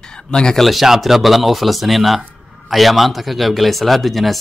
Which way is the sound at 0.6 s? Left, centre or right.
Centre.